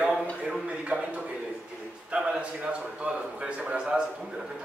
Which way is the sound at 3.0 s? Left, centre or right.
Centre.